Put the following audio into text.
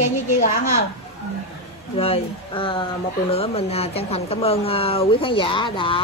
Như chị gọn không? Rồi một lần nữa mình chân thành cảm ơn quý khán giả đã.